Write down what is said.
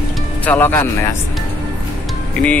Colokan ya. Ini.